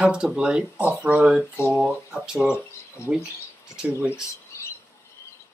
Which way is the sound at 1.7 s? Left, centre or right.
Centre.